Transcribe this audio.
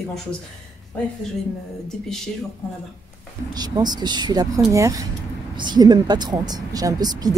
Grand chose. Bref, je vais me dépêcher, je vous reprends là-bas. Je pense que je suis la première, puisqu'il n'est même pas 30. J'ai un peu speedé.